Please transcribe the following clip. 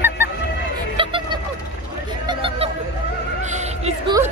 इसको।